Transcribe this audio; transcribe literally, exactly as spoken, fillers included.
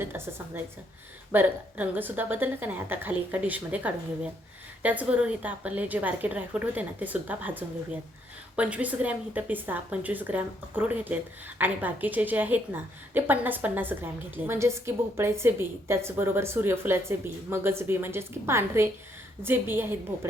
असं समजायचं. बरं, रंगसुद्धा बदललं का नाही? आता खाली एका डिशमध्ये काढून घेऊयात. त्याचबरोबर इथं आपले जे बारके ड्रायफ्रूट होते ना, ते सुद्धा भाजून घेऊयात. पंचवीस ग्रॅम इथं पिस्ता, पंचवीस ग्रॅम अक्रोड घेतलेत आणि बाकीचे जे आहेत ना ते पन्नास पन्नास ग्रॅम घेतले. म्हणजेच की भोपळ्याचे बी, त्याचबरोबर सूर्यफुलाचे बी, मगज बी, म्हणजेच की पांढरे जे बी आहेत भोपळे.